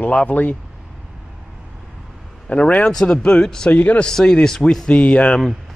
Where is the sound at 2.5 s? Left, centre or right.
Left.